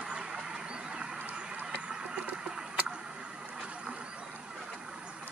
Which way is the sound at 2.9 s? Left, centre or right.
Right.